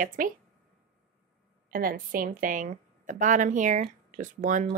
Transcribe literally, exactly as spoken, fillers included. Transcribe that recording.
Gets me. And then same thing, the bottom here, just one